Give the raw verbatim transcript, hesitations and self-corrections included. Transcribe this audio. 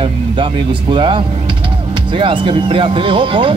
Дами и господа. Сега, скъпи приятели, хоп, хоп!